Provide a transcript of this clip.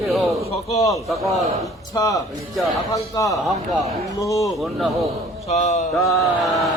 সকল সকল ইচ্ছা, ইচ্ছা, আকাঙ্ক্ষা, আকাঙ্ক্ষা পূর্ণ হোক। পূর্ণ হোক। সাধু।